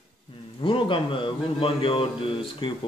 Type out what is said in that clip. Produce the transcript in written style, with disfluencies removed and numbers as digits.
Hvor gammel, hvor mange år du skriver på?